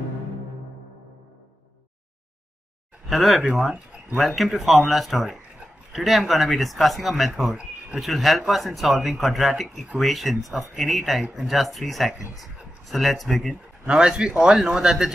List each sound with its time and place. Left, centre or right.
3.1 s speech: centre
13.8 s speech: centre